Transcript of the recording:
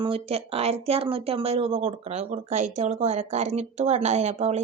1650 രൂപ കൊടുക്കണം. അത് കൊടുക്കാനായിട്ട് അവൾ കരഞ്ഞിട്ട് വേണ്ട. അപ്പോൾ അവൾ.